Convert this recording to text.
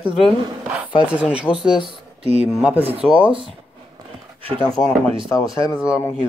Drin. Falls ihr es noch nicht wusstet, die Mappe sieht so aus. Steht dann vorne nochmal die Star Wars Helme-Sammlung. Hier.